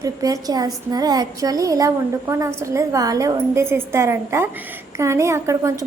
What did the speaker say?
Prepare చేస్తున్నారు. Actually ఇలా వండుకోని అవసరం లేదు, వాళ్ళే వండేసి ఇస్తారంట. కానీ అక్కడ కొంచెం.